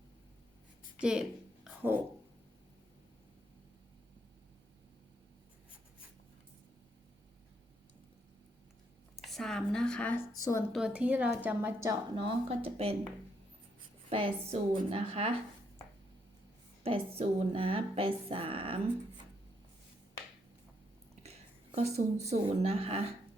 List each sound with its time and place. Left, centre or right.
0.9 s a sound: centre
9.3 s speech: centre
10.7 s speech: centre; by 13.0 s right
14.1 s speech: right
16.8 s speech: right
21.8 s speech: right